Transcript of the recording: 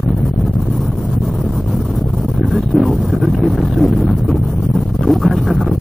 珠洲市の珠洲警察署によりますと、倒壊した家屋。